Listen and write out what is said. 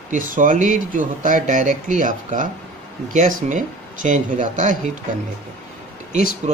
कि सॉलिड जो होता है डायरेक्टली आपका गैस में चेंज हो जाता है हीट करने पे। तो इस।